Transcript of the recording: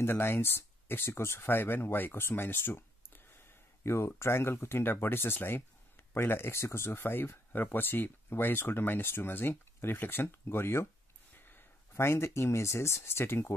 In the lines x equals to 5 and y equals to -2. यो ट्रायङ्गलको तीनटा भर्टिसेसलाई पहिला x equals to 5 र पछि y equal to -2 मा चाहिँ reflection गरियो। Find the images stating.